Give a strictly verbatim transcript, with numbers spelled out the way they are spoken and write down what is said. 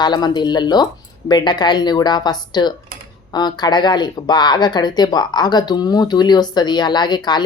చాలామంది ఇళ్ళల్లో బెండకాయలని కూడా ఫస్ట్ కడగాలి. బాగా కడిగితే బాగా దుమ్ము ధూళి వస్తుంది. అలాగే కాలి.